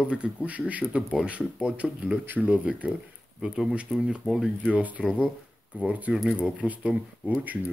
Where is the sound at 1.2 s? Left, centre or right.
Right.